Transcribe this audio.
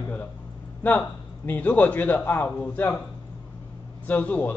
一个了。那你如果觉得啊，我这样遮住我。